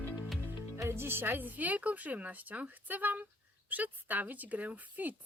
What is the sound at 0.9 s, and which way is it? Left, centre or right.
Speech, right.